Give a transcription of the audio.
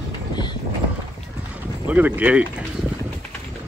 Look at the gate.